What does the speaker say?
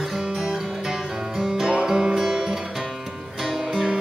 (no speech)